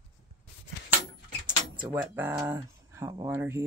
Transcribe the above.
It's a wet bath, hot water heater.